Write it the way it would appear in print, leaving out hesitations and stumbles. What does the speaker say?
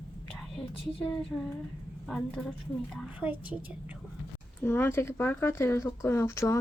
자, 이제 치즈를 만들어줍니다. 소의 치즈 좋아. 노란색에 빨간색을 섞으면 주황.